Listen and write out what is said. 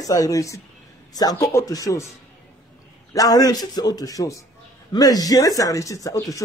Sa réussite, c'est encore autre chose. La réussite, c'est autre chose. Mais gérer sa réussite, c'est autre chose.